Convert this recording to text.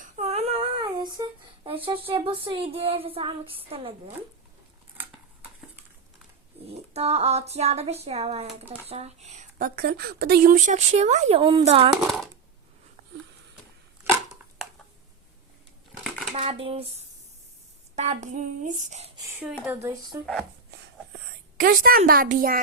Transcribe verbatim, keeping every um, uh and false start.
Ama maalesef şaşıya basıyor diye Efes almak istemedim. Daha altı ya da beş lira var arkadaşlar. Bakın bu da yumuşak şey var ya ondan. Barbie'miz Barbie'miz şurada dursun. Göster Barbie yani.